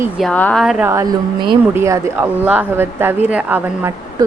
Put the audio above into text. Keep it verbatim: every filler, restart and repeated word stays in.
யாராலுமே முடியாது, அல்லாஹ்வை தவிர. அவன் மட்டும்.